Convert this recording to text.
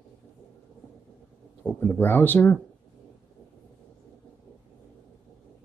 Open the browser.